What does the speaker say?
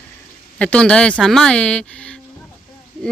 Tuần đây sao mà.